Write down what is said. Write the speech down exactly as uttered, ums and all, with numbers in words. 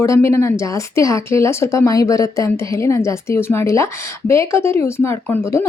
ಗೋಡಂಬಿನ ನಾನು ಜಾಸ್ತಿ ಹಾಕಲಿಲ್ಲ, ಸ್ವಲ್ಪ ಮೈ ಬರುತ್ತೆ ಅಂತ ಹೇಳಿ ನಾನು ಜಾಸ್ತಿ ಯೂಸ್ ಮಾಡಿಲ್ಲ. ಬೇಕಾದವ್ರು ಯೂಸ್ ಮಾಡ್ಕೊಳ್ಬೋದು.